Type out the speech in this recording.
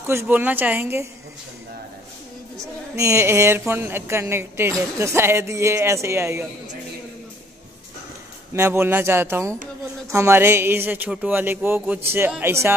कुछ बोलना चाहेंगे? नहीं, हेयरफोन कनेक्टेड है तो शायद ये ऐसे ही आएगा। मैं बोलना चाहता हूँ हमारे इस छोटू वाले को कुछ ऐसा।